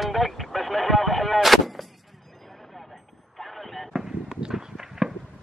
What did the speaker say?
عندك بس مش واضح.